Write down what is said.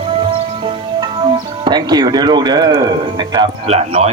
Thank you เด้อลูกเด้อนะครับหลานน้อย